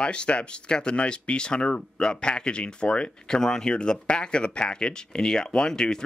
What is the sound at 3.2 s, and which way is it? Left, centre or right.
Speech, centre.